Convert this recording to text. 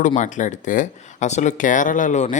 మాట్లాడితే అసలు కేరళలోనే.